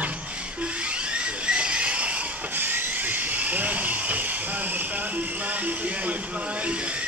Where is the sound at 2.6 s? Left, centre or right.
Right.